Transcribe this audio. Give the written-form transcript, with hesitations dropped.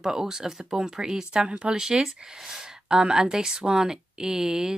Bottles of the Born Pretty stamping polishes. And this one is